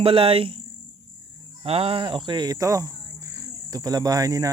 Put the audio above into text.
Balay. Ah, okay. Ito. Ito pala bahay ni.